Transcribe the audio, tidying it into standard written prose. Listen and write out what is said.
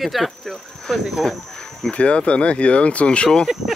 Gedacht, du. Vorsicht. Ein Theater, ne? Hier irgend so ein Show.